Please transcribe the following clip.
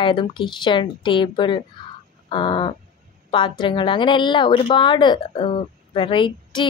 ആയതും kitchen table, പാത്രങ്ങൾ, അങ്ങനെ എല്ലാം ഒരുപാട് വെറൈറ്റി.